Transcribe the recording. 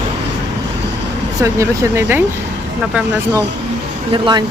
Сьогодні вихідний день, напевне, знов в Ірландії.